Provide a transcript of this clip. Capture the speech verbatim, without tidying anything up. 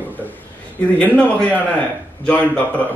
இது என்ன வகையான ஜாயிண்ட் டாக்டர்?